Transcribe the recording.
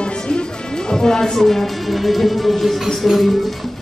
A Polacy, jak wiemy dobrze z historii,